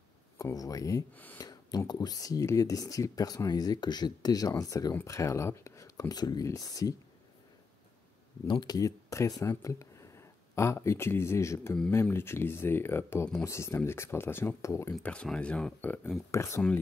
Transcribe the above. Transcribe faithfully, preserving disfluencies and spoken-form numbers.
comme vous voyez. Donc aussi, il y a des styles personnalisés que j'ai déjà installés en préalable, comme celui-ci. Donc qui est très simple à utiliser. Je peux même l'utiliser pour mon système d'exploitation pour une personnalisation, une personnalisation.